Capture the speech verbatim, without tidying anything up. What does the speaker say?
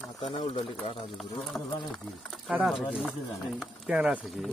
কাটা আছে কি? ট্যাংরা আছে কি?